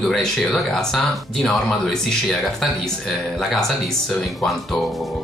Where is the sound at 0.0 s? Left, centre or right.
Centre.